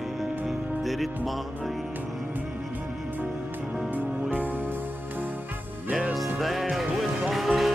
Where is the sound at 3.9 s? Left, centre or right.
Right.